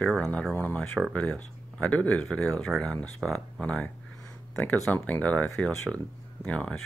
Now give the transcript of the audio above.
Here with another one of my short videos. I do these videos right on the spot when I think of something that I feel I